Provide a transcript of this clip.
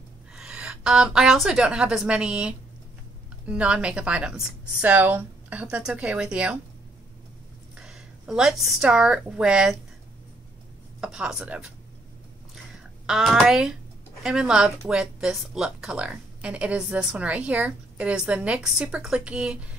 I also don't have as many non-makeup items, so I hope that's okay with you. Let's start with a positive. I am in love with this lip color, and it is this one right here. It is the NYX Super Clicky.